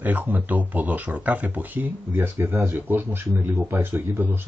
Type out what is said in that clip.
Έχουμε το ποδόσφαιρο. Κάθε εποχή διασκεδάζει ο κόσμος, είναι λίγο πάει στο γήπεδο.